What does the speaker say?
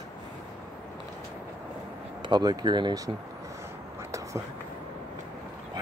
Public urination. What the fuck?